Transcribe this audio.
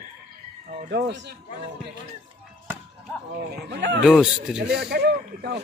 Oh, dos. Oh. Dos, tres. Dali kayo. Ikaw.